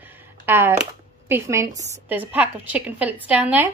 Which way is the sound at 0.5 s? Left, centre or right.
Centre.